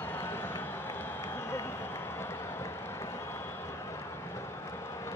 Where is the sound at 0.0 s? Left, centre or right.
Left.